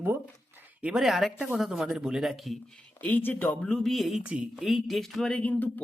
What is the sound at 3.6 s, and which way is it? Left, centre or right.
Speech, centre.